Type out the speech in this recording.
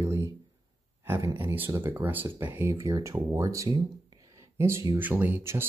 Really having any sort of aggressive behavior towards you is usually just